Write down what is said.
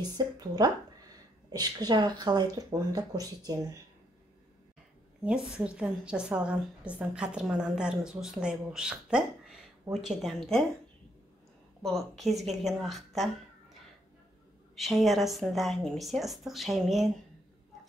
Кесіп, турап, ішкі жағы қалай тұр, оны да көрсетемін. Міне, сырдан жасалған біздің қатырма нандарымыз осындай болып шықты. Өте дәмді. Бұл кез келген уақытта шай арасында немесе ыстық шаймен.